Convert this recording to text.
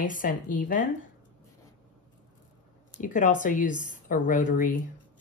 Nice and even. You could also use a rotary.